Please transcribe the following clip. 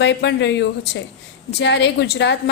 પણ રહ્યો છે. જ્યારે ગુજરાતમાં.